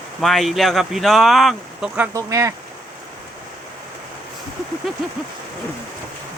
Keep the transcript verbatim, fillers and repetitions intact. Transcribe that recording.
มาอีกแล้วครับพี่น้อง ตกข้างตกแน่